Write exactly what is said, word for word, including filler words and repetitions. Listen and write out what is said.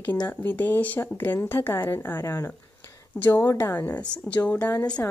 വിദേശ ഗ്രന്ഥകാരൻ ആരാണ്? ജോർഡാനസ്. ജോർഡാനസ്.